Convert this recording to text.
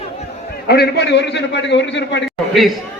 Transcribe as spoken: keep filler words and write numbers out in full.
அப்படி நிப்பாட்டுங்க, ஒரு நிமிஷம் நிப்பாட்டுங்க, ஒரு நிமிஷம் நிப்பாட்டுங்க ப்ளீஸ்.